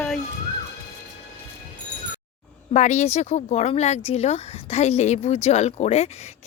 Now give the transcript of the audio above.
বাড়ি এসে খুব গরম লাগছিল, তাই লেবু জল করে।